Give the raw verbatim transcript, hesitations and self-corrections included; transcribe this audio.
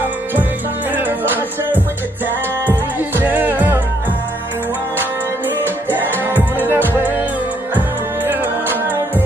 twenty-five hundred for my shirt with the tag. Yeah. I want it that way. I want it that way.